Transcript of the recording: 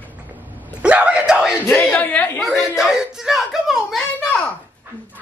No, we ain't done yet. You ain't done yet. You ain't done yet. No, come on, man. Nah.